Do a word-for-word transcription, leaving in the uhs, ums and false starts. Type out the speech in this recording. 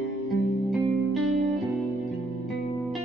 (no speech)